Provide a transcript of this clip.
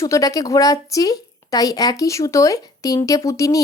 সুতোটাকে ঘোরাচ্ছি, তাই একই সুতোয় তিনটে পুঁতি নিয়ে।